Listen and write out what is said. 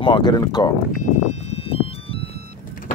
Come on, get in the car.